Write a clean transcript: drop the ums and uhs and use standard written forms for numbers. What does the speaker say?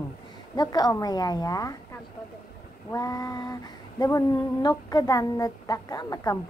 Nokké ome yaya? Kampo. Wah, debo nokké dan takam kampo.